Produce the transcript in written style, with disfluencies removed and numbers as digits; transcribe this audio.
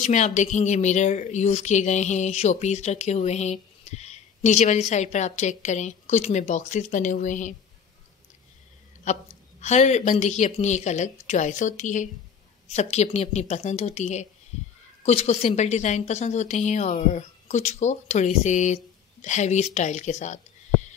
में आप देखेंगे मिरर यूज़ किए गए हैं, शोपीस रखे हुए हैं। नीचे वाली साइड पर आप चेक करें, कुछ में बॉक्सेस बने हुए हैं। अब हर बंदे की अपनी एक अलग चॉइस होती है, सबकी अपनी अपनी पसंद होती है। कुछ को सिंपल डिज़ाइन पसंद होते हैं और कुछ को थोड़े से हैवी स्टाइल के साथ।